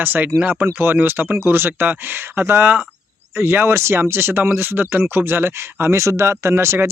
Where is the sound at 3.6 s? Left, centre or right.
Right.